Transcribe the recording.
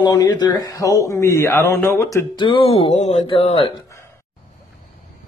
Alone either. Help me. I don't know what to do. Oh my god.